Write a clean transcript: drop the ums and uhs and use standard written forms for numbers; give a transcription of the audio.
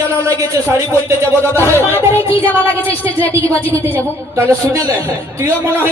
জ্বালা লেগেছে, শাড়ি পরতে যাবো দাদা। আমাদের কি জ্বালা লাগেছে, স্টেজ দিকে বাজি দিতে যাবো। তাহলে শুনেলে তুইও মনে হয়।